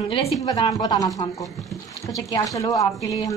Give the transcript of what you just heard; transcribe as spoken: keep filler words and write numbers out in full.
Recipe बताना बताना था हमको, सोचा कि आज चलो आपके लिए हम।